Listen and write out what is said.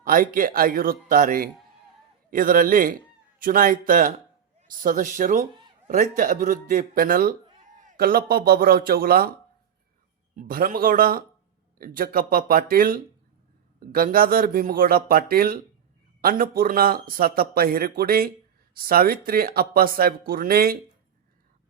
ಆಯ್ಕೆ ಆಗಿರುತ್ತಾರೆ. ಇದರಲ್ಲಿ ಚುನಾಯಿತ ಸದಸ್ಯರು ರೈತ ಅಭಿವೃದ್ಧಿ ಪೆನಲ್ ಕಲ್ಲಪ್ಪ ಬಾಬುರಾವ್ ಚೌಗಲ, ಭರಮಗೌಡ ಜಕ್ಕಪ್ಪ ಪಾಟೀಲ್, ಗಂಗಾಧರ್ ಭೀಮಗೌಡ ಪಾಟೀಲ್, ಅನ್ನಪೂರ್ಣ ಸಾತಪ್ಪ ಹಿರೇಕುಡಿ, ಸಾವಿತ್ರಿ ಅಪ್ಪ ಸಾಹೇಬ್ ಕುರ್ನೆ.